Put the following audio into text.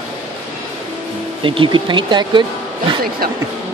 Think you could paint that good? I think so.